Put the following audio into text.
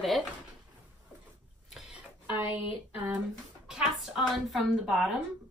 It. I cast on from the bottom.